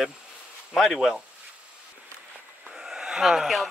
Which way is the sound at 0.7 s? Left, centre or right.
Centre.